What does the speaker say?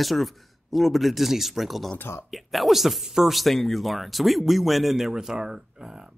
Sort of a little bit of Disney sprinkled on top. Yeah, that was the first thing we learned. So we went in there with our